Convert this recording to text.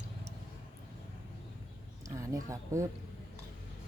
นี่ค่ะปึ๊บ